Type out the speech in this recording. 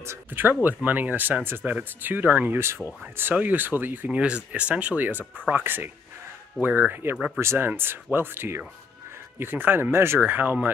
The trouble with money, in a sense, is that it's too darn useful. It's so useful that you can use it essentially as a proxy, where it represents wealth to you. You can kind of measure how much